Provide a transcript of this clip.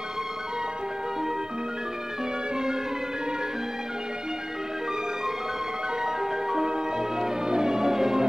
(no speech)